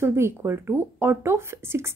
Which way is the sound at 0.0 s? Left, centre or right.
Right.